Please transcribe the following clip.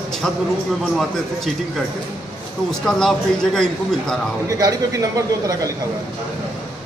छद्म रूप में बनवाते थे चीटिंग करके, तो उसका लाभ कई जगह इनको मिलता रहा होगा। उनकी गाड़ी पे भी नंबर दो तरह का लिखा हुआ है।